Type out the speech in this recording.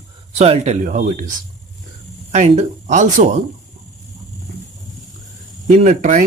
So I'll tell you how it is. And also in a triangle.